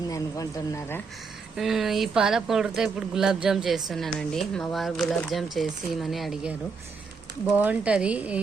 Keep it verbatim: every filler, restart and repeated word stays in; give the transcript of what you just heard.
అనుకుంటున్నారా? ఈ పాల పౌడర్తో ఇప్పుడు గులాబ్ జామ్ చేస్తున్నానండి. మా వారు గులాబ్ జామ్ చేసి మని అడిగారు. బాగుంటుంది.